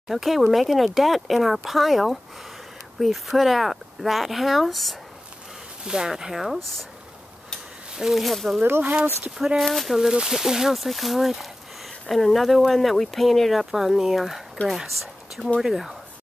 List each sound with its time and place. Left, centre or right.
0.1 s speech: centre
5.9 s speech: centre
8.0 s speech: centre
8.6 s speech: right
9.6 s speech: centre